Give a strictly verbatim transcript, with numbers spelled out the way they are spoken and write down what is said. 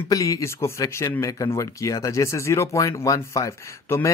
Simply इसको fraction में convert किया था, जैसे zero point one five, तो मैं।